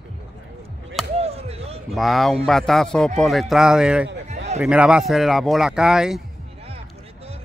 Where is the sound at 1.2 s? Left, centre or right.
Right.